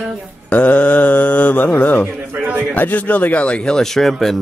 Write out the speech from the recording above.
I don't know. I just know they got like hella shrimp and